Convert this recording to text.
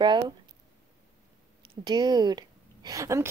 Bro. Dude. I'm